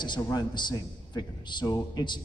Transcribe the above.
It's around the same figure. So it's